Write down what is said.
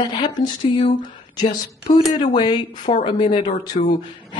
That happens to you, just put it away for a minute or two.